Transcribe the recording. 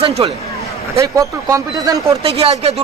চলে। এই কম্পিটিশন করতে গিয়ে আজকে।